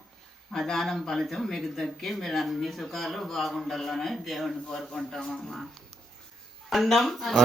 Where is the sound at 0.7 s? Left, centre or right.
Centre.